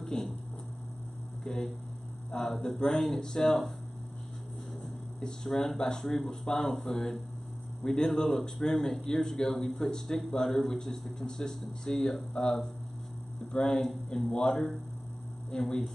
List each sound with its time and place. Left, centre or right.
0.0 s hum: centre
1.4 s speech: centre
5.2 s speech: centre
13.8 s a man's voice: centre
14.3 s speech: centre